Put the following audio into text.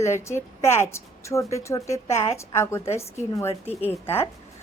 कलरचे पॅच, छोटे छोटे पॅच अगोदर स्किनवरती येतात.